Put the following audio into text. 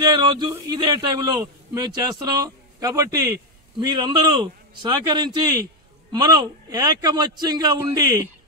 ఇదే రోజు ఇదే టైంలో మేము చేస్తున్నాం. కాబట్టి మీరందరూ సహకరించి మనం ఏకమత్యంగా ఉండి.